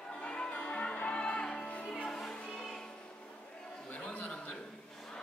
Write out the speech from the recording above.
외로운 사람들?